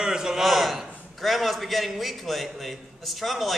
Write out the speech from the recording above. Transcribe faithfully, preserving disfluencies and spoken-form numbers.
Hers alone. Ah, Grandma's been getting weak lately. As trauma like.